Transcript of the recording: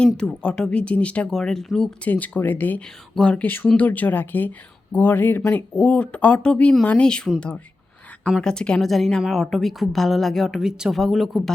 কিন্তু অটবি জিনিসটা ঘরের লুক চেঞ্জ করে দেয়, ঘরকে সৌন্দর্য রাখে, ঘরের মানে অটবি মানেই সুন্দর। আমার কাছে কেন জানি না আমার অটবি খুব ভালো লাগে, অটবির সোফাগুলো খুব।